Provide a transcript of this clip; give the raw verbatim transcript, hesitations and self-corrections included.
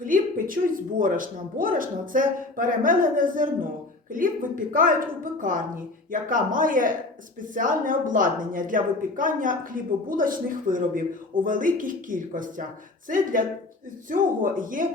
Хліб печуть з борошна. Борошно – це перемелене зерно. Хліб випікають у пекарні, яка має спеціальне обладнання для випікання хлібобулочних виробів у великих кількостях. Це для цього є.